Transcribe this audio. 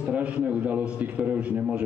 Strašné udalosti, ktoré už nemôžem.